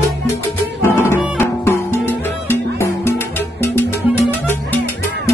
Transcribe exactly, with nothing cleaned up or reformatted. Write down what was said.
(no speech)